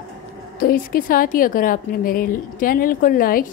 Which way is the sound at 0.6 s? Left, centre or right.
Left.